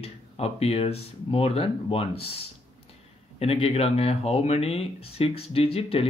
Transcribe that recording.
Appears more than once? என்ன கேட்குறாங்க? How many six digit